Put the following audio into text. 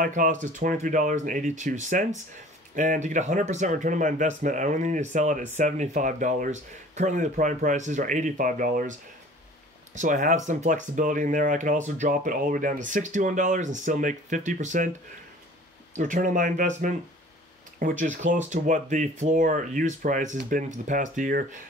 Cost is $23.82. And to get 100% return on my investment, I only need to sell it at $75. Currently, the prime prices are $85. So I have some flexibility in there. I can also drop it all the way down to $61 and still make 50% return on my investment, which is close to what the floor used price has been for the past year.